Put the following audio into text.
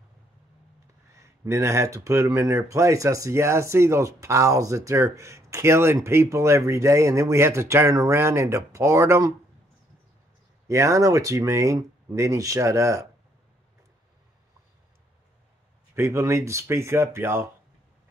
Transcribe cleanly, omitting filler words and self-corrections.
And then I have to put them in their place. I said, yeah, I see those piles that they're killing people every day, and then we have to turn around and deport them. Yeah, I know what you mean. And then he shut up. People need to speak up, y'all.